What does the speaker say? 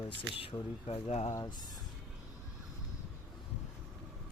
হচ্ছে শরীফা গাছ।